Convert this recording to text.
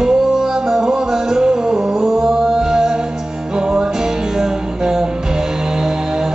Gå med hodet rot, og ingen er med.